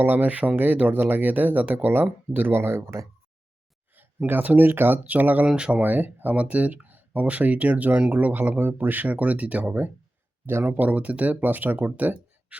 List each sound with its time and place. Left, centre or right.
0.0 s speech: right
4.3 s speech: right
5.5 s speech: right
5.8 s speech: right